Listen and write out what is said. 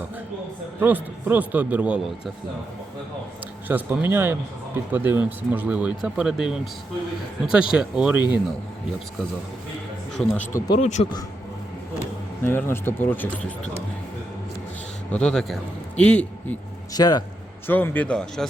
Просто, просто обірвало оця фігня. Зараз поміняємо, підподивимося, можливо, і це передивимося. Ну, це ще оригінал, я б сказав. Що наш топорочок? Наверно, топорочок з тої сторони. Ото таке. І ще раз, в чому біда? Зараз.